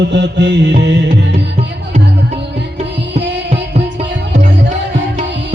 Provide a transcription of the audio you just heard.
નથી રે? કેમ વાગતી નથી રે? નિકુંજ કેમ બોલતો નથી?